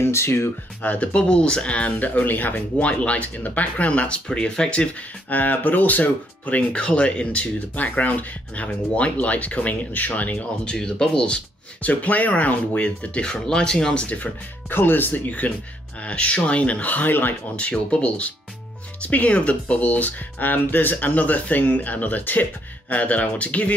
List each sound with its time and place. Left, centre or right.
0.0 s speech: left
0.8 s speech: left
2.2 s speech: left
2.8 s speech: left
5.3 s speech: left
10.6 s speech: centre
14.1 s speech: left
17.6 s speech: left